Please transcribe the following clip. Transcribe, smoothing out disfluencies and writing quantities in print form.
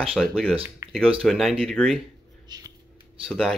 Flashlight, look at this. It goes to a 90 degree so that I